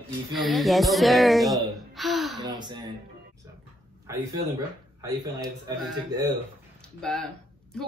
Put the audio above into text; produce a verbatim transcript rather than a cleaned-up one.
You feel me? Yes, you know sir. That, you know what I'm saying? So, how you feeling, bro? How you feeling after you took the L? Bye.